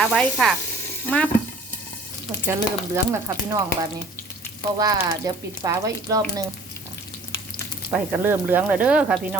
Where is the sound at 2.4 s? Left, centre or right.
Centre.